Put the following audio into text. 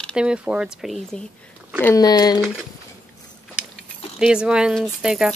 They move forwards pretty easy. And then these ones, they got